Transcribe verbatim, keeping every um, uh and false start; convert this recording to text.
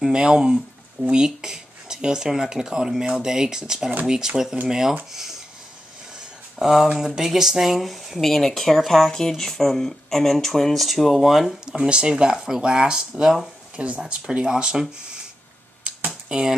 Mail week to go through. I'm not going to call it a mail day because it's about a week's worth of mail. Um, the biggest thing being a care package from M N Twins two oh one. I'm going to save that for last, though, because that's pretty awesome. And